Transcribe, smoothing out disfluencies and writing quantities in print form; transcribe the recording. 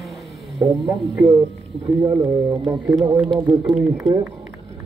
On manque, trial, on manque énormément de commissaires.